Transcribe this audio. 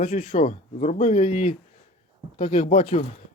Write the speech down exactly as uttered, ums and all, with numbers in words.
Значить що, зробив я її, так як бачив.